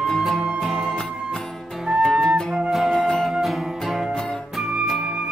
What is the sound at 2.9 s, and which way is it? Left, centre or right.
Music, centre.